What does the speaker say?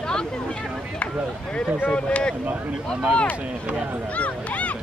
Right. You can't say much. I'm not gonna say anything after that.